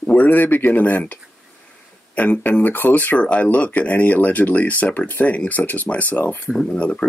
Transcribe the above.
Where do they begin and end? And the closer I look at any allegedly separate thing, such as myself from another person,